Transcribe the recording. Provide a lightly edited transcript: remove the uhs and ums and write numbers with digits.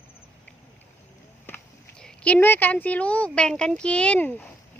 กินด้วยกันสิลูกแบ่งกันกิน